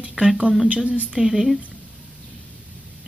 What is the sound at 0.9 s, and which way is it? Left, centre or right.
Speech, right.